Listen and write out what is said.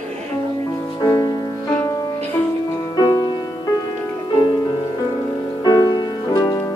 (no speech)